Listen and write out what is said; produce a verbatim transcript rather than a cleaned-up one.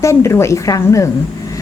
ต้นรัวอีกครั้งหนึ่ง